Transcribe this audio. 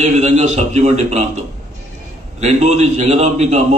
విధంగా సబ్జిమండి ప్రాంతం. రెండోది జగదాంబిక అమ్మ.